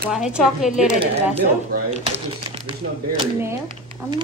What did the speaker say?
उहाँले चक्लेट लिएर आइदिनु भएको छ। Milk, right? There's no dairy. Milk?